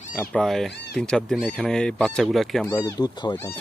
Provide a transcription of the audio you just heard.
প্রায় 3-4 দিন এখানে এই বাচ্চাগুলোকে আমরা দুধ খাওয়াইতাম।